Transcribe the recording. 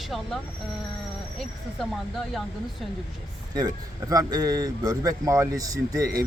İnşallah en kısa zamanda yangını söndüreceğiz. Evet. Efendim Börübet Mahallesi'nde ev